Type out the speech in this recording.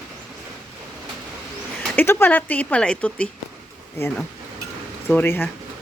Ito pala, tea pala ito, tea. Ayan, oh. Sorry ha.